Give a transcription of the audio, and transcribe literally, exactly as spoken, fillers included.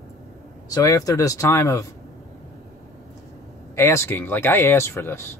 So after this time of asking, like I asked for this.